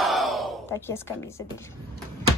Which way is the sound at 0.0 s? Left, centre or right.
Centre.